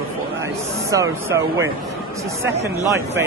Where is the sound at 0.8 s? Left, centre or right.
Centre.